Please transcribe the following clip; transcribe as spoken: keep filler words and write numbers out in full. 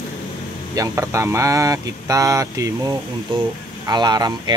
Yang pertama kita demo untuk alarm.